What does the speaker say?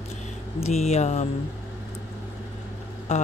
The